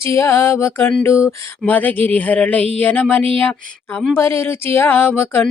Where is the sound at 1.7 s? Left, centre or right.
Left.